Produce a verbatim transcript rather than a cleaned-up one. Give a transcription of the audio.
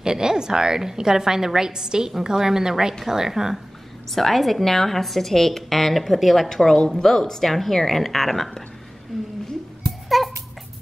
It is hard. You gotta find the right state and color them in the right color, huh? So Isaac now has to take and put the electoral votes down here and add them up. Mm-hmm.